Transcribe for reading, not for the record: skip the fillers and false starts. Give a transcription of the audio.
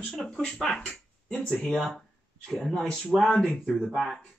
I'm just going to push back into here, just get a nice rounding through the back.